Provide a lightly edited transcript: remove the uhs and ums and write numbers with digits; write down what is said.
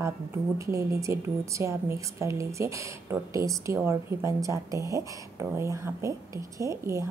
आप दूध ले लीजिए, दूध से आप मिक्स कर लीजिए तो टेस्टी और भी बन जाते हैं। तो यहाँ पे देखिए ये।